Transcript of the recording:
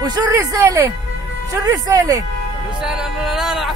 وشو الرسالة؟ شو الرسالة؟ الرسالة انه لا.